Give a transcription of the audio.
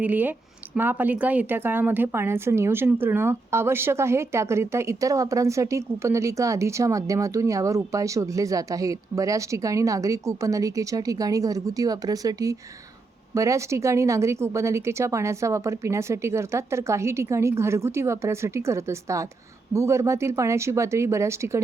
दिली आहे. महापालिका येत्या काळामध्ये पाण्याचं नियोजन करणं आवश्यक आहे. त्याकरिता इतर वापरांसाठी कूपनलिका आदीच्या माध्यमातून यावर उपाय शोधले जात आहेत. बऱ्याच ठिकाणी नागरिक कूपनलिकेच्या ठिकाणी घरगुती वापरासाठी बऱ्याच ठिकाणी नागरिक कूपनलिकेच्या पाण्याचा वापर पिण्यासाठी करतात, तर काही ठिकाणी घरगुती वापरासाठी करत असतात. भूगर्भातील पाण्याची पातळी बऱ्याच ठिकाणी.